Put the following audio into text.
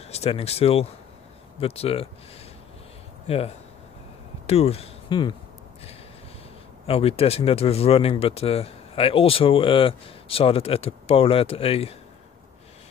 Standing still, but yeah, two. I'll be testing that with running, but I also saw that at the Polar at the A.